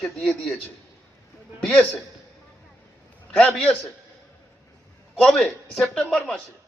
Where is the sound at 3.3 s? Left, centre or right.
Centre.